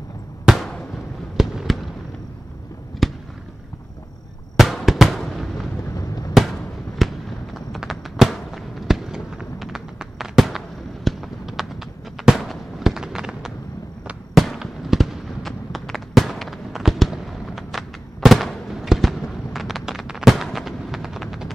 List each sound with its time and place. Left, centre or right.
1.3 s fireworks: centre
3.0 s fireworks: centre
4.6 s fireworks: centre
5.9 s fireworks: left
6.3 s fireworks: centre